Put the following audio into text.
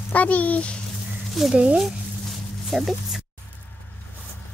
Tady. Kde je? Sabička.